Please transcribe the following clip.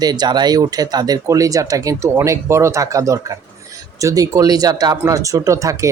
যারাই ওঠে তাদের কলিজাটা কিন্তু অনেক বড় থাকা দরকার। যদি কলিজাটা আপনার ছোট থাকে।